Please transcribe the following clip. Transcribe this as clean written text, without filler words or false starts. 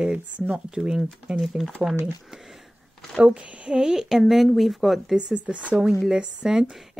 It's not doing anything for me. Okay, and then we've got, this is the sewing lesson.